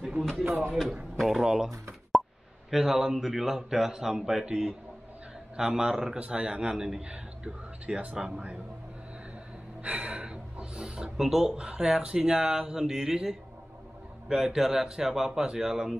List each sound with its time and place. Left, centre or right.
0.2 s a man's voice: centre
2.7 s a man's voice: centre
9.8 s snort: right
11.1 s a man's voice: centre